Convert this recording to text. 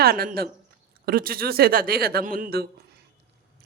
ఆనందం. రుచి చూసేది అదే కదా ముందు.